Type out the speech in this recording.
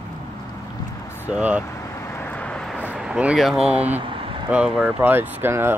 So when we get home, we're probably just gonna